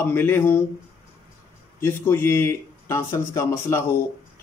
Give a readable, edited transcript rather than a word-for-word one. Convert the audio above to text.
मिले हों जिसको ये टॉन्सिल्स का मसला हो।